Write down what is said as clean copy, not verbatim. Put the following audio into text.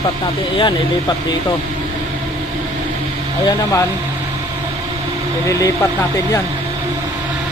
Lipat natin, ayan, ilipat dito. Ayan naman, ililipat natin yan.